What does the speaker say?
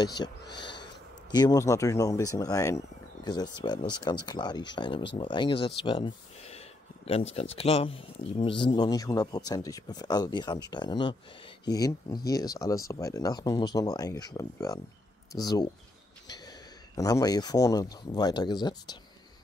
Hier muss natürlich noch ein bisschen reingesetzt werden, das ist ganz klar. Die Steine müssen noch eingesetzt werden. Ganz, ganz klar. Die sind noch nicht hundertprozentig, also die Randsteine, ne? Hier hinten, hier ist alles soweit in Ordnung, muss nur noch eingeschwemmt werden. So. Dann haben wir hier vorne weitergesetzt.